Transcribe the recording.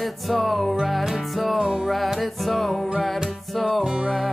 It's alright, it's alright, it's alright, it's alright.